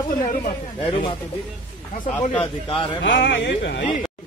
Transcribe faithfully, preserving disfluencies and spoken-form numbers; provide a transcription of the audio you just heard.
नेहरू महतो। नेहरू महतो जी, आपका अधिकार है। हाँ, यही पे।